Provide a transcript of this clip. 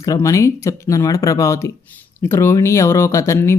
తీసుకురమ్మని చెప్తుందనమాట ప్రభావతి. ఇంకా రోహిణి ఎవరో ఒక అతన్ని.